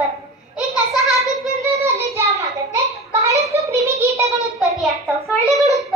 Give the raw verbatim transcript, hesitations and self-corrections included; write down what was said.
ಈ ಕಸ ಹಾಕಿದ್ರಂದ್ರೆ ಅದು ಅಲ್ಲೇ ಜಾಮ್ ಆಗುತ್ತೆ, ಬಹಳಷ್ಟು ಕ್ರಿಮಿಕೀಟಗಳು ಉತ್ಪತ್ತಿ ಆಗ್ತಾವ, ಸೊಳ್ಳೆಗಳು.